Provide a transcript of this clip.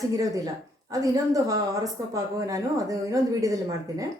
ಇರೋದಿಲ್ಲ. ಅದು ಇನ್ನೊಂದು ಹಾರೋಸ್ಕೋಪ್ ಆಗುವ ನಾನು ಅದು ಇನ್ನೊಂದು ವಿಡಿಯೋದಲ್ಲಿ ಮಾಡ್ತೀನಿ.